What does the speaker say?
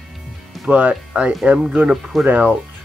But I am going to put out